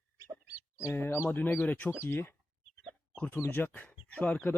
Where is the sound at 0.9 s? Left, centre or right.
Left.